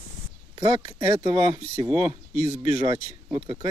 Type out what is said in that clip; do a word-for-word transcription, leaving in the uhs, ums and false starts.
Как этого всего избежать? Вот какая.